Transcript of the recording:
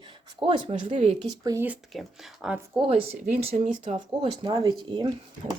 В когось можливі якісь поїздки, а в когось в інше місто, а в когось навіть і